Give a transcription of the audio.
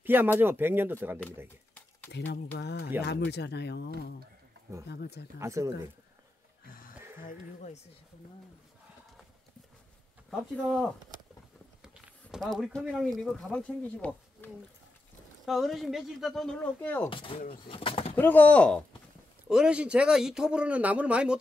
비 안 맞으면 100년도 더 안 됩니다, 이게. 대나무가 비 안 야물잖아요. 야물잖아. 안 썩는데. 다 이유가 있으시구나. 갑시다. 자, 우리 커미랑님 이거 가방 챙기시고. 자, 어르신 며칠 있다 또 놀러 올게요. 그리고 어르신 제가 이 톱으로는 나무를 많이 못.